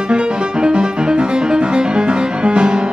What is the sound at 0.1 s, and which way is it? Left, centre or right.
Music, right.